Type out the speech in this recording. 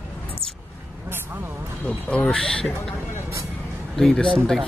Oh shit. Doing this something.